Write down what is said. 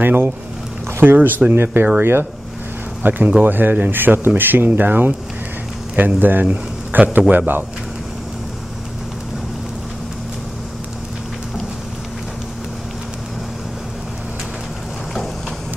Vinyl clears the nip area. I can go ahead and shut the machine down and then cut the web out.